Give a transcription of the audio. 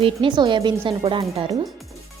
వీటిని సోయాబీన్స్ అని కూడా అంటారు.